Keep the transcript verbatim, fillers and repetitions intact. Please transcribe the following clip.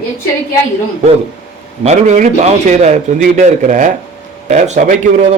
எச்சரிக்கையாயிரும். போதும். மறுபடியும் மறுபடியும் பாவம் செய்கிற, செஞ்சுக்கிட்டே இருக்கிற, சபைக்கு விரோதம்.